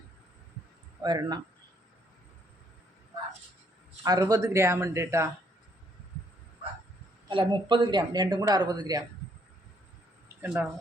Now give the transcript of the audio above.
ഒരെണ്ണം 60 ഗ്രാം ഉണ്ട് കേട്ടോ. അല്ല, 30 ഗ്രാം, രണ്ടും കൂടെ 60 ഗ്രാം. കണ്ടോ?